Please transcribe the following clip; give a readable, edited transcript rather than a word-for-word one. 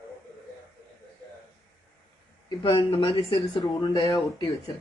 இப்போ இந்த மாதிரி சிறு சிறு உருண்டையாக உருட்டி வச்சுருக்கேன்.